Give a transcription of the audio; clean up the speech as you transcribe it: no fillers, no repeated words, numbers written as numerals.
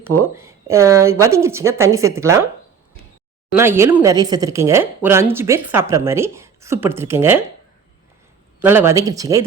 இப்போது வதங்கிடுச்சுங்க, தண்ணி சேர்த்துக்கலாம். நான் எலும்பு நிறைய சேர்த்துருக்கேங்க. ஒரு 5 பேர் சாப்பிட்ற மாதிரி சூப் எடுத்துருக்கேங்க. நல்லா வதங்கிடுச்சுங்க. இது.